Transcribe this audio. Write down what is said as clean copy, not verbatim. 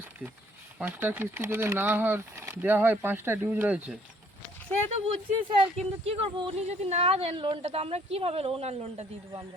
কিস্তি, 5টা কিস্তি যদি না হয় দেওয়া হয়, 5টা ডিউজ রয়েছে। সে তো বুঝছি স্যার, কিন্তু কি করবো, উনি যদি না দেন লোনটা তো আমরা কিভাবে ওনার লোনটা দিয়ে দেবো আমরা?